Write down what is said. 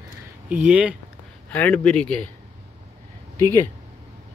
ये hand brake है, ठीक है।